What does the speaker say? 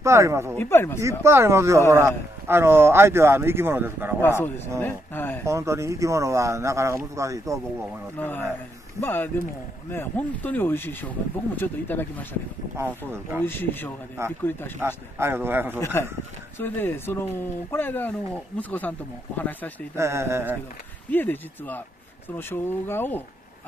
ぱいあります。いっぱいありますか。いっぱいありますよ、ほら。相手は生き物ですから、ほら。まあそうですよね。はい。本当に生き物はなかなか難しいと僕は思いますけどね。はい。まあでもね、本当に美味しい生姜、僕もちょっといただきましたけど。あ、そうですか。美味しい生姜でびっくりいたしまして。ありがとうございます。はい。それで、この間息子さんともお話しさせていただいたんですけど、家で実はその生姜を